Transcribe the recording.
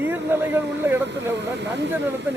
நீர்நிலைகள் உள்ள இடத்துல உள்ள நஞ்ச நிலத்தை.